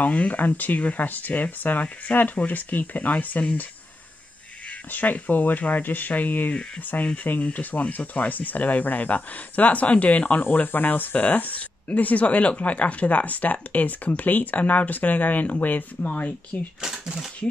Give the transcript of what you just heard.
Long and too repetitive. So like I said, we'll just keep it nice and straightforward, where I just show you the same thing just once or twice instead of over and over. So that's what I'm doing on all of my nails first. This is what they look like after that step is complete. I'm now just going to go in with my